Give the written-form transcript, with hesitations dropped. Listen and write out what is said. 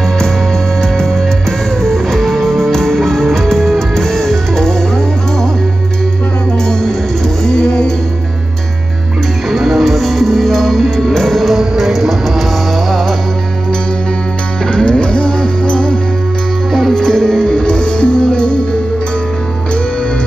Oh, my heart, but I'm only 28, and I'm much too young to let love break my heart. And I thought, but it's getting much too late.